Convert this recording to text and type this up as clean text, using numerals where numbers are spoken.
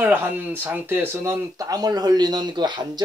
한 상태에서는 땀을 흘리는 그 한정.